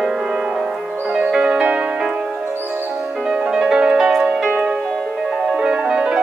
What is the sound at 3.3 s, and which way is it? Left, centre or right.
Music, centre.